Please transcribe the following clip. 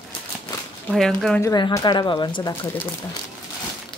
भयंकर म्हणजे हा काढा बाबांचा दाखवते कुर्ता.